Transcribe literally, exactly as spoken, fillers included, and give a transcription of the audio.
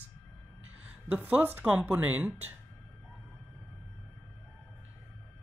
The first component.